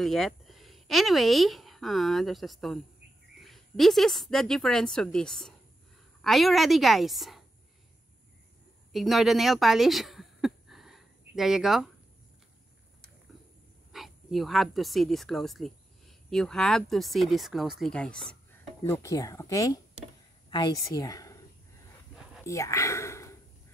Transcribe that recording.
Yet. Anyway, there's a stone. This is the difference of this. Are you ready, guys? Ignore the nail polish. There you go. You have to see this closely. You have to see this closely, guys. Look here, okay? Eyes here. Yeah.